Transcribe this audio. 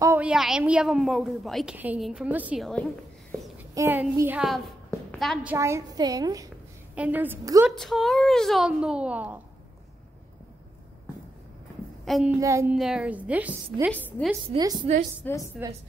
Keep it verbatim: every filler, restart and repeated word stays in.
Oh yeah, and we have a motorbike hanging from the ceiling. And we have that giant thing. And there's guitars on the wall. And then there's this, this, this, this, this, this, this.